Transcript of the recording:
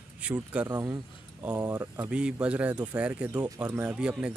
Shoot कर रहा हूँ। और अभी बज रहे हैं दोपहर के 2 और मैं अभी अपने।